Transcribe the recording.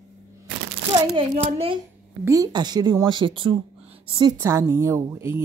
Tó ẹ̀yin èèyàn lé, bí àṣírí wọn ṣe tú síta nìyẹn o, ẹ̀yin.